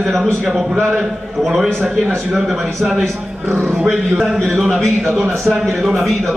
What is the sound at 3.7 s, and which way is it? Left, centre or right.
A man's voice, centre.